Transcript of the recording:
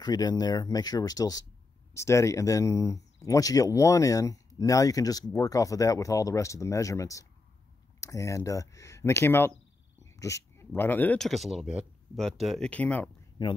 in there, make sure we're still steady. And then once you get one in, now you can just work off of that with all the rest of the measurements. And they came out just right on. It took us a little bit, but it came out, you know,